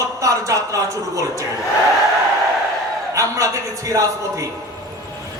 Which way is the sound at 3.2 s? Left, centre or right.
Right.